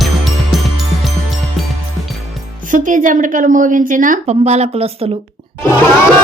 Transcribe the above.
సుతి జమిడికలు మోగించిన పంబాల కులస్తులు.